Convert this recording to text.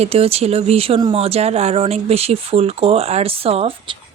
খেতেও ছিল ভীষণ মজার আর অনেক বেশি ফুলকো আর সফট।